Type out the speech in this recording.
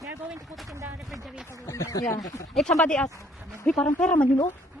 We are going to put it in the refrigerator. Yeah. If somebody asks, "Uy, parang pera man yun, oh."